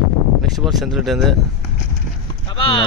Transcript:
Next பால் செந்தில்கிட்டேருந்து.